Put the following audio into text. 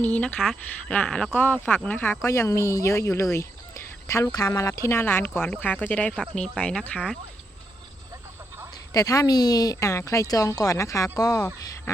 นี้นะคะแล้วก็ฝักนะคะก็ยังมีเยอะอยู่เลย ถ้าลูกค้ามารับที่หน้าร้านก่อนลูกค้าก็จะได้ฝักนี้ไปนะคะ แต่ถ้ามีใครจองก่อนนะคะก็